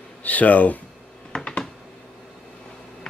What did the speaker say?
So.